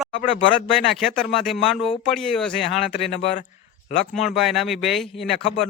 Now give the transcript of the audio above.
આપણે ભરતભાઈના ખેતરમાંથી માંડવો ઉપાડી આવ્યો છે 37 નંબર. લખમણભાઈ નામી બે, એને ખબર.